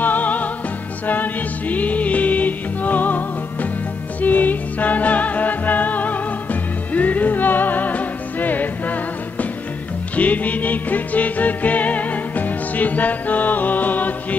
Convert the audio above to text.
寂しいと小さな肩を震わせた。君に口づけした時。